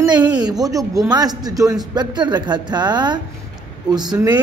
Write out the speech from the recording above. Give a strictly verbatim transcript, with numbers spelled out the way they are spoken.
नहीं, वो जो गुमास्त, जो इंस्पेक्टर रखा था, उसने।